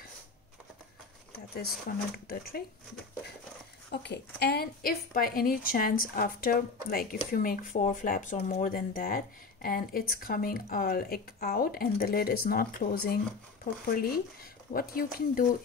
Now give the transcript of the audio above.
That is gonna do the trick. Yep. Okay, and if by any chance after, like if you make 4 flaps or more than that, and it's coming like out and the lid is not closing properly, what you can do